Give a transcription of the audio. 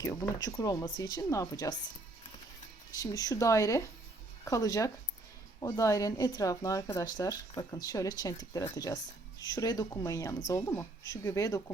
Bunun çukur olması için ne yapacağız? Şimdi şu daire kalacak. O dairenin etrafına arkadaşlar bakın şöyle çentikler atacağız. Şuraya dokunmayın yalnız, oldu mu? Şu göbeğe dokunmayın.